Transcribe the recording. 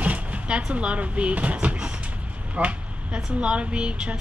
That's a lot of VHSs. Huh? That's a lot of VHSs.